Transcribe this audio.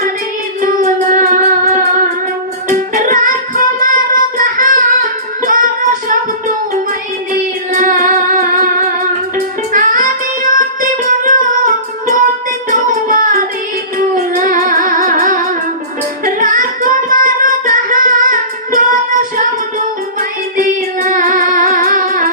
গোলাম। রাখো মারো যাহা করো সব তোমায় দিলাম। আমি অতি বড় অতি তোমারই গোলাম। রাখো মারো যাহা করো সব তোমায় দিলাম।